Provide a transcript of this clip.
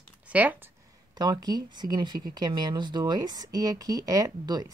Certo? Então, aqui significa que é menos 2 e aqui é 2.